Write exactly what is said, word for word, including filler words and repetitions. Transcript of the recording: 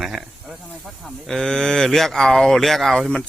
นะฮะ เออทำไมเขาทำได้ เออ เลือกเอาเลือกเอาที่มัน